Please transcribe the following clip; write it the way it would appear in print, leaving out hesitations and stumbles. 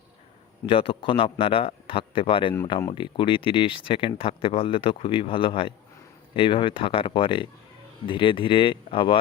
যতক্ষণ আপনারা থাকতে পারেন, মোটামুটি 20-30 সেকেন্ড থাকতে পারলে তো খুবই ভালো হয়। এইভাবে থাকার পরে ধীরে ধীরে আবার।